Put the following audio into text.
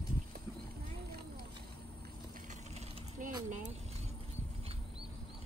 めめ。